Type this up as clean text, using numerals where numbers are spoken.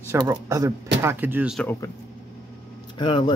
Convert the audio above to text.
Several other packages to open.